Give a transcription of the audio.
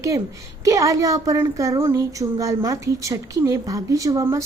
કેમ કે આલિયા અપહરણકારોની ચુંગાલમાંથી છટકીને ભાગી જવામાં.